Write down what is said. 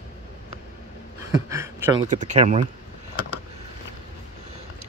I'm trying to look at the camera.